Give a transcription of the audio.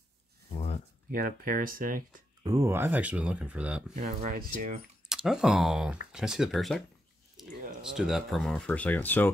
What? You got a Parasect. Ooh, I've actually been looking for that. And a Raichu. Oh, can I see the Parasect? Yeah. Let's do that promo for a second. So